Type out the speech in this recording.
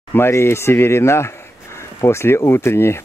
Мария Северина после утренней